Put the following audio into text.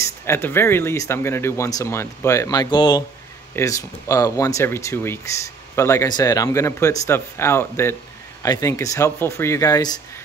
At the very least, I'm gonna do once a month, but my goal is once every 2 weeks. But like I said, I'm gonna put stuff out that I think is helpful for you guys.